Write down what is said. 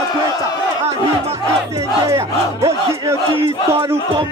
Aguenta, a rima incendeia. Hoje eu te estouro como.